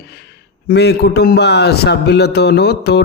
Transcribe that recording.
మీ కుటుంబ సభ్యులతోనూ.